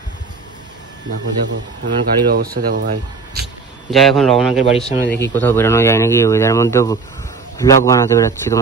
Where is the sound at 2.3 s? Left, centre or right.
Right.